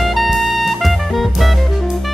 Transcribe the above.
(no speech)